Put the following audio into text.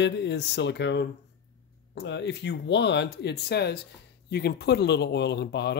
It is silicone. If you want, it says you can put a little oil on the bottom.